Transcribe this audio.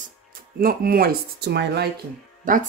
Not moist to my liking. That's